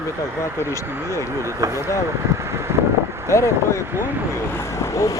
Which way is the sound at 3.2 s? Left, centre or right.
Left.